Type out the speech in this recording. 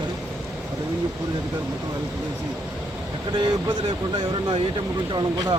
Revenue police అధికారులు మొత్తం alert చేసి ఎక్కడ ఏ ఇబ్బంది లేకుండా ఎవరైనా ఏటీఎం ఉంటే వాళ్ళని కూడా.